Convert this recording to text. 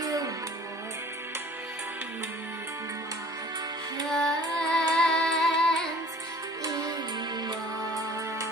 With my hands in love.